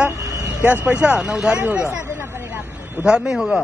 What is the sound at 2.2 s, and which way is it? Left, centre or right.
Vehicle, right.